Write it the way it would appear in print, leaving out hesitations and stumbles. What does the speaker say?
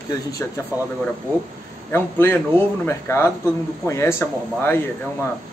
Que a gente já tinha falado agora há pouco. É um player novo no mercado, todo mundo conhece a Mormaii, é uma